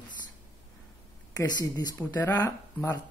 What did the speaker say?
Che si disputerà martedì.